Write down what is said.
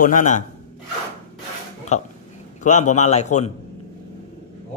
ຄົນຫັ້ນນະ ຄືວ່າບໍ່ມາຫຼາຍຄົນ.